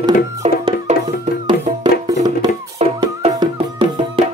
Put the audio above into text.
(no speech)